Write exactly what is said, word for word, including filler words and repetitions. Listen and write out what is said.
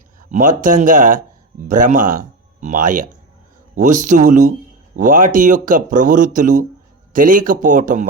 మొత్తంగా భ్రమ, మాయ. వస్తువులు, వాటి యొక్క ప్రవృత్తులు తెలియకపోవటం.